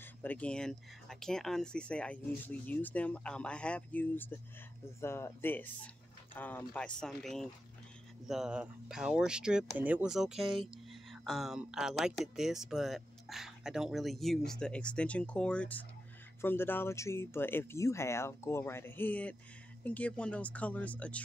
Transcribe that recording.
But again, I can't honestly say I usually use them. I have used this by Sunbeam, the PowerStrip, and it was okay. I liked it this, but I don't really use the extension cords from the Dollar Tree. But if you have, go right ahead and give one of those colors a